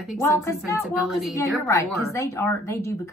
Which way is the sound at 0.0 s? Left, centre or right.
Centre.